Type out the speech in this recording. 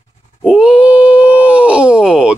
Oh!